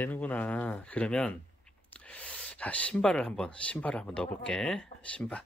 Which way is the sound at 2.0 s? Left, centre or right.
Centre.